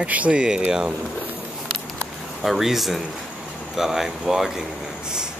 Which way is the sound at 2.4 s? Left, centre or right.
Centre.